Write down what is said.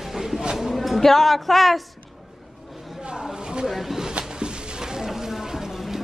Get out of class.